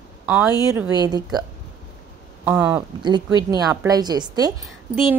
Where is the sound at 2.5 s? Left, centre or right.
Centre.